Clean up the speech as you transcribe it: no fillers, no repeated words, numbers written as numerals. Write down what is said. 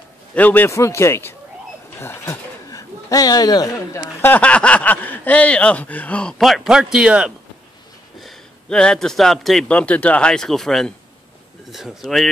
It'll be a fruitcake. Hey, how you doing? Hey, park the, I had to stop tape, bumped into a high school friend. So.